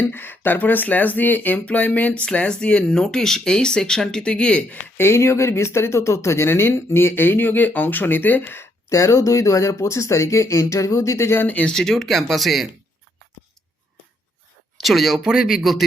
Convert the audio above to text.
তারপরে স্ল্যাশ দিয়ে employment, slash দিয়ে নোটিশ, এই সেকশনটিতে গিয়ে এই নিয়োগের বিস্তারিত তথ্য জেনে নিন। নিয়ে এই নিয়োগে অংশ নিতে 13/2/2025 তারিখে ইন্টারভিউ দিতে যান ইনস্টিটিউট ক্যাম্পাসে। চলে যাও পরের বিজ্ঞপ্তি।